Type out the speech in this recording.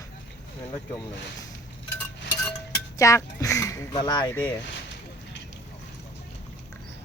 แม่นเราจมแล้วบ่ จัก มันละลายเด้